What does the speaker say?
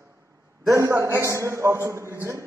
Then the next use of should is.